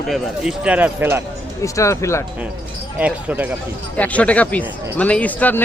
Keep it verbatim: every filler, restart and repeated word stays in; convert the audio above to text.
Star আর ফেলাট। Star ফিলাট। হ্যাঁ, একশো টাকা পিস। একশো টাকা পিস, মানে স্টার।